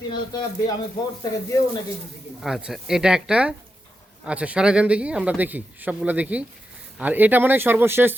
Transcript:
3,000 টাকা আমি পকেট থেকে দিয়ে ওনাকে দিয়েছি কিনা। আচ্ছা, এটা একটা। আচ্ছা, সরাই দেন দেখি, আমরা দেখি সবগুলো দেখি। আর এটা মনে হয় সর্বশেষ।